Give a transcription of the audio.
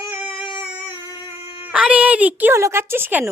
আরে এই রিক, কি হলো, কাচ্ছিস কেন?